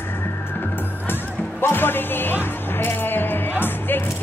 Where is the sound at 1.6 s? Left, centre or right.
Left.